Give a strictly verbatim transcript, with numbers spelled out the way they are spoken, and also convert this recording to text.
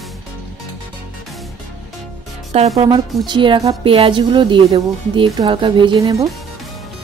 তারপর আমার কুচিয়ে রাখা পেঁয়াজগুলো দিয়ে দেবো, দিয়ে একটু হালকা ভেজে নেব।